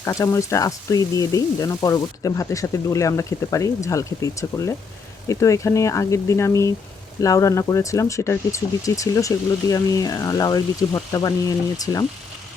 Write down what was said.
কাঁচামরিচটা আস্তই দিয়ে দিই, যেন পরবর্তীতে ভাতের সাথে ডলে আমরা খেতে পারি, ঝাল খেতে ইচ্ছে করলে। এই তো এখানে আগের দিন আমি লাউ রান্না করেছিলাম, সেটার কিছু বিচি ছিল, সেগুলো দিয়ে আমি লাউয়ের বিচি ভর্তা বানিয়ে নিয়েছিলাম।